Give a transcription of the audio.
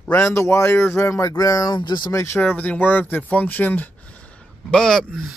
Ran the wires, ran my ground just to make sure everything worked, it functioned. But